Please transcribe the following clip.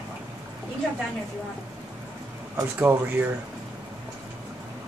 You can jump down here if you want. I'll just go over here.